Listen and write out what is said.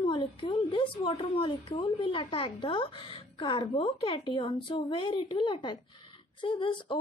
Molecule, this water molecule will attack the carbocation. So where it will attack? See, this